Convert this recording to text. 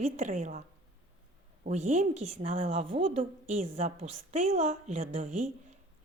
Вітрила. У ємкість налила воду і запустила льодові.